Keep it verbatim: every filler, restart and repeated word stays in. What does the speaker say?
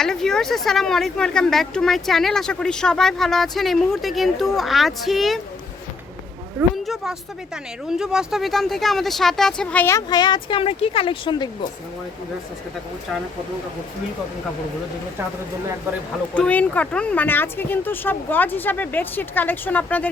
Hello viewers, আসসালামু আলাইকুম, welcome back to my channel. আশা করি সবাই ভালো আছেন। এই মুহূর্তে কিন্তু আছি রুঞ্জু বস্ত্রবিতানে। রুঞ্জু বস্ত্রবিতান থেকে আমাদের সাথে আছে ভাইয়া। ভাইয়া, আজকে আমরা কি কালেকশন দেখব? আসসালামু আলাইকুম ভিউয়ার্স, আজকে দেখাবো চায়না কটন কাপড়, টুইন কটন কাপড়গুলো, যেগুলো চাদরের জন্য একবারে ভালো। টুইন কটন, মানে আজকে কিন্তু সব গজ হিসাবে বেডশিট কালেকশন আপনাদের।